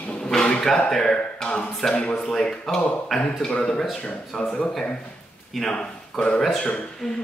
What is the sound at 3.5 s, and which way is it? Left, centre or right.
Speech, centre.